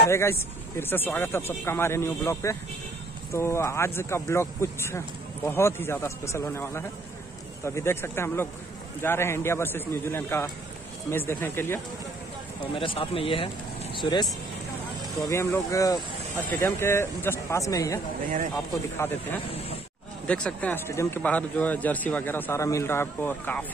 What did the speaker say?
Hey guys, फिर से स्वागत है आप सबका हमारे न्यू ब्लॉग पे। तो आज का ब्लॉग कुछ बहुत ही ज़्यादा स्पेशल होने वाला है। तो अभी देख सकते हैं हम लोग जा रहे हैं इंडिया वर्सेस न्यूजीलैंड का मैच देखने के लिए और मेरे साथ में ये है सुरेश। तो अभी हम लोग स्टेडियम के जस्ट पास में ही है, आपको दिखा देते हैं। देख सकते हैं स्टेडियम के बाहर जो है जर्सी वगैरह सारा मिल रहा है आपको और काफ़ी।